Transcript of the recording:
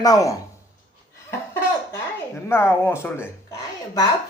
என்ன ஆகும்? என்ன ஆகும் சொல்லு.